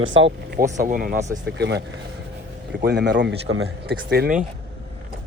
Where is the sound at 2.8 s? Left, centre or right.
Right.